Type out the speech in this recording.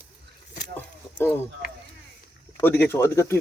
ওদিকে চ, ওদিকে তুই।